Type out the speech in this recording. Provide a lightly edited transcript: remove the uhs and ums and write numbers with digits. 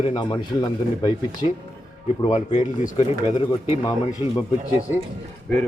నా మనుషులందరినీ భయపించి ఇప్పుడు వాళ్ళ పేర్లు తీసుకొని బెదరగొట్టి మా మనుషుల్ని పంపించేసి వేరే.